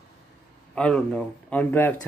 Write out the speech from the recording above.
I don't know, unbaptized.